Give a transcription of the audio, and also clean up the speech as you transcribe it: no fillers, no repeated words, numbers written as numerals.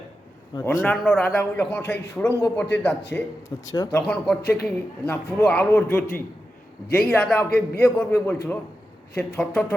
অন্যান্য রাজাও যখন সেই সুড়ঙ্গ পথে যাচ্ছে, তখন করছে কি না পুরো আলোর জ্যোতি। যেই রাজা ওকে বিয়ে করবে বলছিল, সে থরথর।